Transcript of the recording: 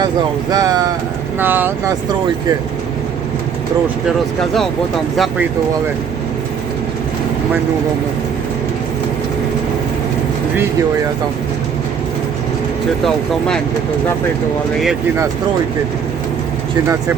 Казав, за настройки трошки розказав, бо там запитували в минулому відео, я там читав коменти, то запитували, які настройки, чи на.